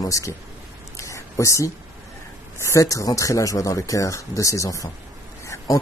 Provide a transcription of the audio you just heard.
Mosquée. Aussi, faites rentrer la joie dans le cœur de ces enfants.